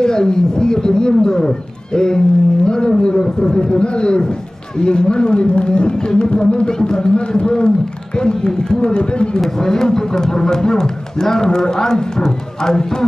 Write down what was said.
Y sigue teniendo en manos de los profesionales y en manos del municipio en este momento sus animales son pedigree, puro de pedigree, excelente conformación, largo, alto, altura.